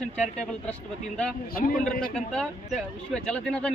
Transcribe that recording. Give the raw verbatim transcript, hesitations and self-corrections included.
Charitable trust ವತಿಯಿಂದ ಹಮ್ಮಿಕೊಂಡಿರ್ತಕ್ಕಂಥ ವಿಶ್ವ ಜಲ ದಿನದ.